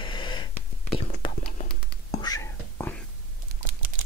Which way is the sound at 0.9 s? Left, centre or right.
Left.